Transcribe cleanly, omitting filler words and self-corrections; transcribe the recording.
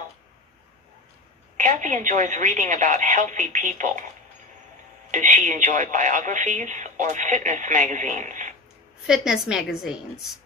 Kathy enjoys reading about healthy people. Does she enjoy biographies or fitness magazines? Fitness magazines.